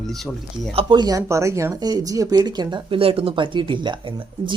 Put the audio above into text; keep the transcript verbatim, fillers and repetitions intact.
വിളിച്ചുകൊണ്ടിരിക്കുകയാണ്. അപ്പോൾ ഞാൻ പറയുകയാണ്, ഏ ജിയെ പേടിക്കേണ്ട, വലുതായിട്ടൊന്നും പറ്റിയിട്ടില്ല എന്ന്. ജി.